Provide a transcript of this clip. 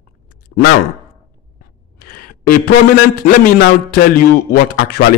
Now, a prominent, let me now tell you what actually